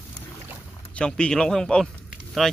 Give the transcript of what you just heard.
ចង់2គីឡូហើយបងប្អូន។